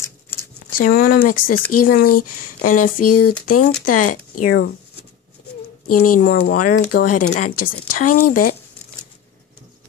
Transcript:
So you want to mix this evenly, and if you think that you need more water, go ahead and add just a tiny bit.